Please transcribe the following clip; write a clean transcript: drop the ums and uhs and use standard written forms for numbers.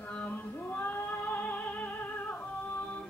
Somewhere.